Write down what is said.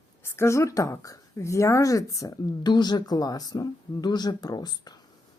Скажу так, в'яжеться дуже класно, дуже просто.